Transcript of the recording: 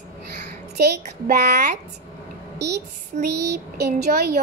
Take bath, eat, sleep, enjoy your.